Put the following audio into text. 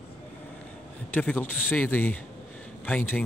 Difficult to see the painting.